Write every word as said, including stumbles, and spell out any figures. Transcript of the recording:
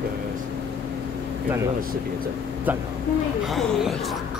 个员工的识别证。赞啊！各位旅客您好。